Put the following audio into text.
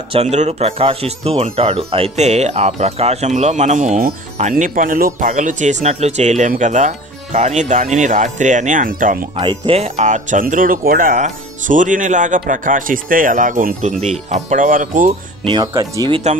చంద్రుడు ప్రకాశిస్తూ ఉంటాడు. అయితే ఆ ప్రకాశంలో మనము అన్ని పనులు పగలు చేసినట్లు చేయలేము కదా, కానీ దానిని రాత్రి అని అంటాము. అయితే ఆ చంద్రుడు కూడా సూర్యునిలాగా ప్రకాశిస్తే ఎలాగ ఉంటుంది? అప్పటి వరకు నీ యొక్క జీవితం.